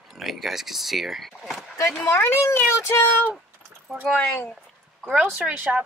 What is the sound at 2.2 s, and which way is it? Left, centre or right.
Speech, left.